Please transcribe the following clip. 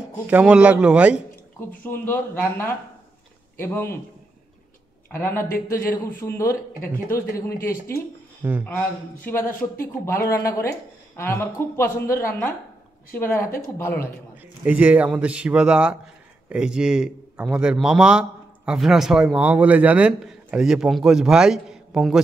কেমন লাগলো ভাই? খুব সুন্দর রান্না, এবং রান্না দেখতেও যেরকম সুন্দর, এটা খেতেও সেরকমই টেস্টি। আর শিবাদা সত্যি খুব ভালো রান্না করে, আর আমার খুব পছন্দের রান্না শিবাদার হাতে খুব ভালো লাগে আমার। এই যে আমাদের শিবাদা, এই যে আমাদের মামা, আপনারা সবাই মামা বলে জানেন। আর এই যে পঙ্কজ ভাই, পঙ্কজ।